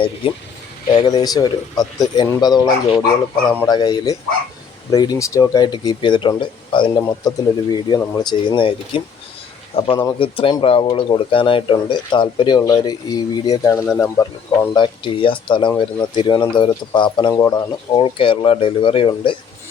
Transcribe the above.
ആയിരിക്കും. ഏകദേശം ഒരു 10-80ഓളം ജോഡികൾ ഇപ്പോൾ നമ്മുടെ കയ്യിൽ ബ്രീഡിങ് സ്റ്റോക്കായിട്ട് കീപ്പ് ചെയ്തിട്ടുണ്ട്. അപ്പോൾ അതിന്റെ മൊത്തത്തിലൊരു വീഡിയോ നമ്മൾ ചെയ്യുന്നതായിരിക്കും. അപ്പോൾ നമുക്ക് ഇത്രയും പ്രാവുകൾ കൊടുക്കാനായിട്ടുണ്ട്. താല്പര്യമുള്ളവർ ഈ വീഡിയോ കാണുന്ന നമ്പറിൽ കോൺടാക്റ്റ് ചെയ്യുക. സ്ഥലം വരുന്നത് തിരുവനന്തപുരത്ത് പാപ്പനംകോടാണ്. ഓൾ കേരള ഡെലിവറി ഉണ്ട്.